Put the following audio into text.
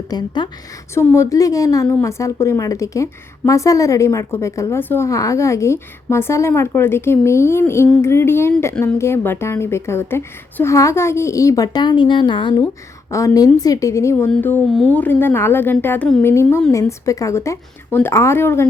ಅಂತ. ಸೊ ಮೊದಲಿಗೆ ನಾನು ಮಸಾಲೆ ಪುರಿ ಮಾಡೋದಕ್ಕೆ ಮಸಾಲೆ ರೆಡಿ ಮಾಡ್ಕೋಬೇಕಲ್ವ. ಸೊ ಹಾಗಾಗಿ ಮಸಾಲೆ ಮಾಡ್ಕೊಳ್ಳೋದಕ್ಕೆ ಮೇಯ್ನ್ ಇಂಗ್ರೀಡಿಯೆಂಟ್ ನಮಗೆ ಬಟಾಣಿ ಬೇಕಾಗುತ್ತೆ. ಸೊ ಹಾಗಾಗಿ ಈ ಬಟಾಣಿನ ನಾನು ನೆನೆಸಿಟ್ಟಿದ್ದೀನಿ. ಒಂದು 3ರಿಂದ 4 ಗಂಟೆ ಆದರೂ ಮಿನಿಮಮ್ ನೆನೆಸ್ಬೇಕಾಗುತ್ತೆ. ಒಂದು 6-7 ಗಂಟೆ.